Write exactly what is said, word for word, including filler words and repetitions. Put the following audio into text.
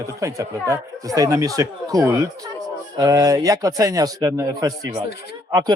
Do końca, prawda? Zostaje nam jeszcze Kult. E, jak oceniasz ten festiwal? Akurat